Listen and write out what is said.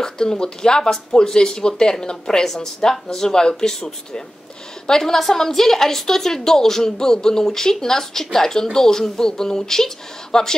Ну вот я, воспользуясь его термином presence, да, называю присутствием. Поэтому на самом деле Аристотель должен был бы научить нас читать, он должен был бы научить вообще.